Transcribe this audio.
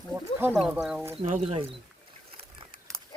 मोठा नाग आहे अहो. नागच आहे.